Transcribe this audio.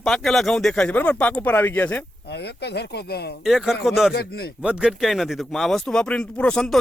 પાકેલા ઘઉં દેખાય છે, બરાબર? પાક ઉપર આવી ગયા છે. હા, એક જ હરખો. એક હરખો દર છે, વધઘટ ક્યાંય નથી. ટૂંકમાં આ વસ્તુ વાપરીને પૂરો સંતોષ.